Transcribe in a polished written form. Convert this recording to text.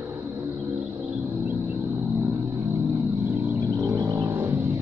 (no speech)